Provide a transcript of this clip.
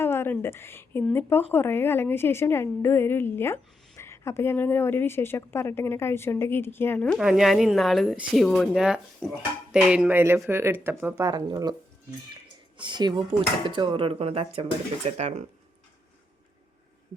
ആവാറുണ്ട്. ഇന്നിപ്പോൾ കുറേ കാലങ്ങൾക്ക് ശേഷം രണ്ടുപേരും ഇല്ല. അപ്പോൾ ഞങ്ങളിങ്ങനെ ഓരോ വിശേഷമൊക്കെ പറഞ്ഞിട്ട് ഇങ്ങനെ കഴിച്ചുകൊണ്ടൊക്കെ ഇരിക്കുകയാണ്. ഞാൻ ഇന്നാൾ ശിവുവിന്റെ day in my life എടുത്തപ്പോൾ പറഞ്ഞോളൂ, ശിവു പൂച്ചക്ക് ചോറ് കൊടുക്കണത് അച്ഛൻ പഠിപ്പിച്ചിട്ടാണ്.